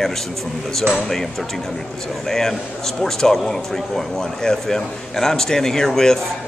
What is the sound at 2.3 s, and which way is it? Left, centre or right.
A man's voice, centre.